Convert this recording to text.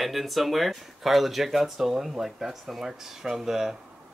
Abandoned somewhere. Car legit got stolen. Like, that's the marks from the